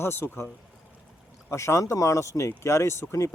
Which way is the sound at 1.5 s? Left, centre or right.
Left.